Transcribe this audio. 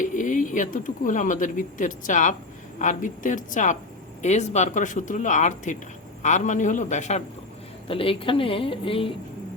এই এতটুকু হলো আমাদের বৃত্তের চাপ। আর বৃত্তের চাপ এস বার করার সূত্র হলো আর থিটা, আর মানে হলো ব্যাসার্ধ। তাহলে এইখানে এই